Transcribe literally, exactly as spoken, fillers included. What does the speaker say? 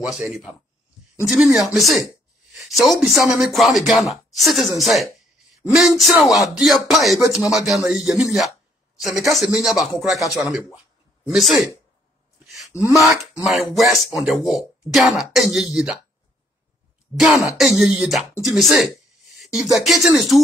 Saa nipa no nti me nua, me se sɛ wobisa me me Kwame Ghana citizen sɛ menkyerɛ wɔ adeɛ pa a ɛbɛtumi ama Ghana yi yɛ, me nua, sɛ meka sɛ menya baako koraa ka kyerɛ na meboa. Me se mark my words on the wall, Ghana ɛnyɛ yie da. Ghana ɛnyɛ yie da. Nti me se if the kitchen is too.